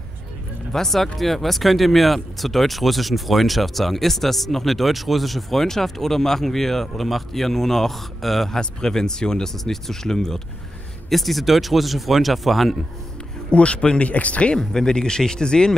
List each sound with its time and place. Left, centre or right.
0.7 s speech: centre
8.5 s speech: centre
11.1 s speech: centre
13.5 s speech: left
14.6 s speech: centre